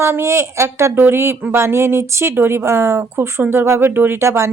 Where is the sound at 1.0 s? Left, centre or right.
Right.